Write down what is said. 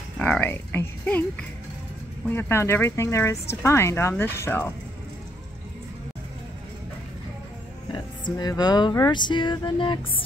All right, I think we have found everything there is to find on this shelf. Let's move over to the next